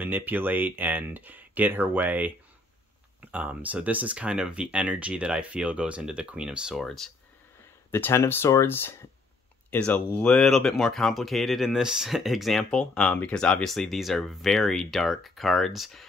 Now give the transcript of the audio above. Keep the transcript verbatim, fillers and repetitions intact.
Manipulate and get her way. Um, so this is kind of the energy that I feel goes into the Queen of Swords. The Ten of Swords is a little bit more complicated in this example, um, because obviously these are very dark cards.